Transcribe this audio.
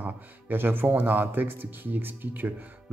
Et à chaque fois, on a un texte qui explique.